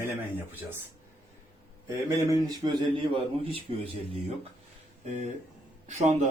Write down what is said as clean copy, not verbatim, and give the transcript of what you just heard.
Melemen yapacağız. Melemenin hiçbir özelliği var mı? Hiçbir özelliği yok. Şu anda